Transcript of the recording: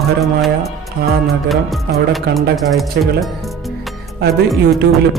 മനോഹരമായ ആ നഗരം, അവിടെ കണ്ട കാഴ്ചകൾ അത് യൂട്യൂബിൽ.